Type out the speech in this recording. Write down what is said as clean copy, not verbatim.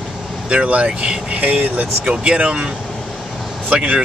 They're like, hey, let's go get him. Flickinger